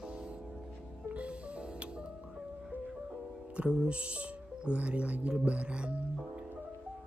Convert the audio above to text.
Terus 2 hari lagi lebaran.